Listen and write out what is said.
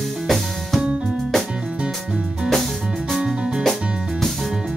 (no speech)